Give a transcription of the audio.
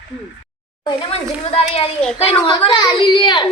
એને મને જિમ્મેદારી આવી હે. કઈ ખબર આલી લે.